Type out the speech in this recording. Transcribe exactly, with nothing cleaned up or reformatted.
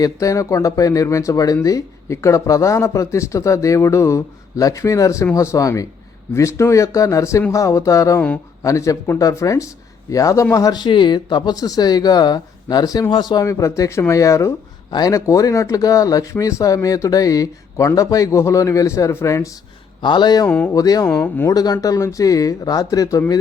ఎత్తైన కొండపై నిర్మించబడింది. ఇక్కడ ప్రధాన ప్రతిష్ఠిత దేవుడు లక్ష్మీ నరసింహస్వామి, విష్ణువు యొక్క నరసింహ అవతారం అని చెప్పుకుంటారు ఫ్రెండ్స్. యాద మహర్షి తపస్సు చేయగా నరసింహస్వామి ప్రత్యక్షమయ్యారు. ఆయన కోరినట్లుగా లక్ష్మీ సమేతుడై కొండపై గుహలోని వెలిశారు ఫ్రెండ్స్. ఆలయం ఉదయం మూడు గంటల నుంచి రాత్రి తొమ్మిది.